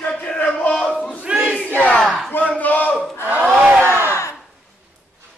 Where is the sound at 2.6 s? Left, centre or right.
Left.